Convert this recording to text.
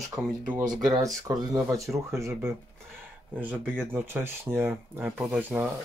Ciężko mi było zgrać, skoordynować ruchy, żeby jednocześnie podać na